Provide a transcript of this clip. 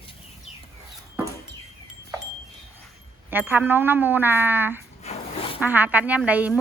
อย่าทำน้องนะโมนะ มาหากันยามใด